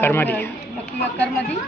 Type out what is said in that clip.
Karmadi. Karmadi.